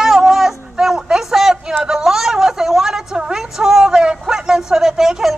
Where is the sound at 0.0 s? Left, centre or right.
Centre.